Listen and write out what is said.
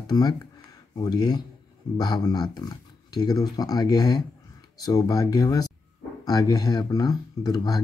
और ये भावनात्मक। ठीक है दोस्तों, आगे है सौभाग्यवश, आगे है अपना दुर्भाग्य।